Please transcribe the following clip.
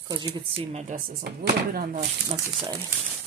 Because you could see my desk is a little bit on the messy side.